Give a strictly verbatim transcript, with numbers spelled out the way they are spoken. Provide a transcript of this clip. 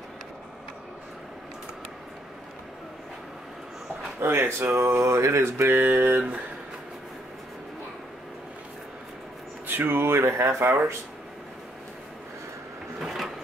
Okay, so it has been two and a half hours.